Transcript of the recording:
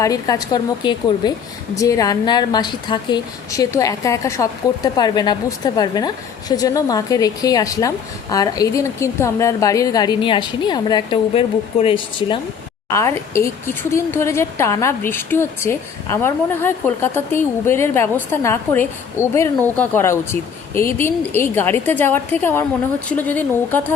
বাড়ির কাজকর্ম কে করবে? যে রান্নার মাসি থাকে সে তো একা একা সব করতে পারবে না, বুঝতে পারবে না, সেজন্য মাকে রেখেই আসলাম। আর এই দিন কিন্তু আমরা আর বাড়ির গাড়ি নিয়ে আসিনি, আমরা একটা উবের বুক করে এসেছিলাম। আর এই কিছুদিন ধরে যে টানা বৃষ্টি হচ্ছে, আমার মনে হয় কলকাতাতেই উবেরের ব্যবস্থা না করে উবের নৌকা করা উচিত। এই দিন এই গাড়িতে যাওয়ার থেকে আমার মনে হচ্ছিল যদি নৌকা।